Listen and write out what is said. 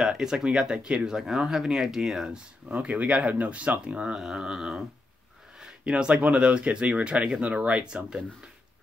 It's like when you got that kid who's like, I don't have any ideas. Okay, we gotta have know something. I don't know. You know, it's like one of those kids that you were trying to get them to write something.